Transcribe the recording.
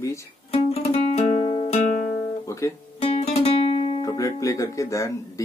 बीच, okay, triplet play करके then D.